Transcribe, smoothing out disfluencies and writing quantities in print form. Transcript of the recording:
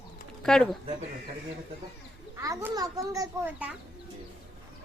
కడుగు. ఆగు, ముఖం కడుక్కుంటా.